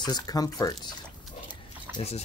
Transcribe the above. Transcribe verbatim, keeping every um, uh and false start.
This is Comfort. This is